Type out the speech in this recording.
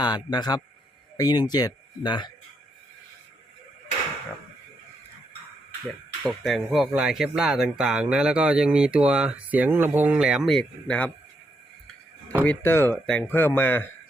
าทนะครับ ปี17นะครับ เนี่ยตกแต่งพวกลาย Kevlar ต่างๆ นะ แล้วก็ยังมีตัวเสียงลำโพงแหลมอีกนะครับ tweeter แต่งเพิ่มมา